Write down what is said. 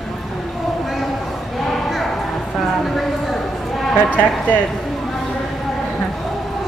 Awesome. Protected.